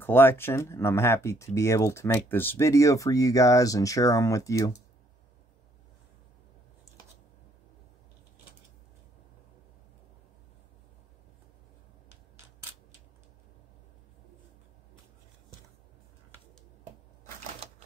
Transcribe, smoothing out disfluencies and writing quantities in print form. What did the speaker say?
Collection, and I'm happy to be able to make this video for you guys and share them with you.